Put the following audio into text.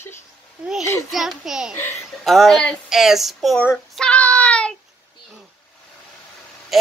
Razor fish. R S for Shark.